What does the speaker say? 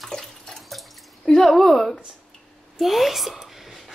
Has that worked? Yes.